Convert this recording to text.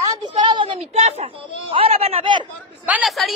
Han disparado de mi casa. Ahora van a ver. Van a salir.